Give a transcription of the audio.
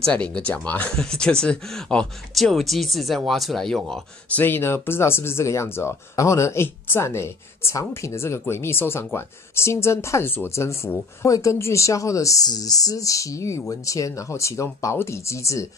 再领个奖嘛，就是哦，旧机制再挖出来用哦，所以呢，不知道是不是这个样子哦。然后呢，哎，赞哎，藏品的这个诡秘收藏馆新增探索征服，会根据消耗的史诗奇遇文签，然后启动保底机制。